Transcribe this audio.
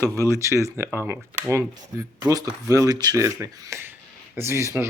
Величезний аморт. Он просто величезний. Звісно ж.